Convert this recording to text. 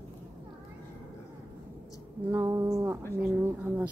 Now menu.